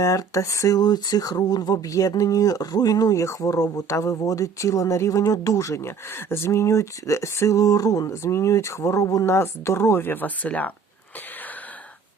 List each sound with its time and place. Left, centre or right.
0.0 s speech: left
0.8 s speech: left
8.1 s speech: left